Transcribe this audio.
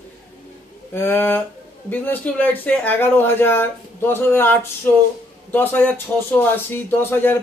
Business টিউবলাইটসে 11,000, 10,800, 10,680, 10,000।